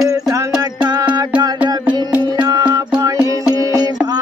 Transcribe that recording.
धन का गर्भिनिया बहिनी।